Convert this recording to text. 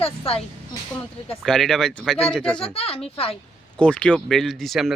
চাই মুখ্যমন্ত্রীর কাছে। গাড়িটা পাইতেন চাইতেছেন? গাড়িটা যাতে আমি পাই। কোর্ট কেউ বেল দিছে আপনার?